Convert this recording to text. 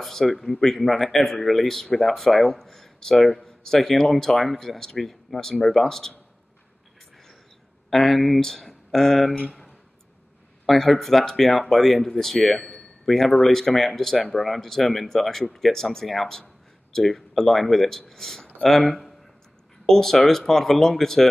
So that we can run it every release without fail. So it's taking a long time because it has to be nice and robust. And I hope for that to be out by the end of this year. We have a release coming out in December, and I'm determined that I should get something out to align with it. Also, as part of a longer-term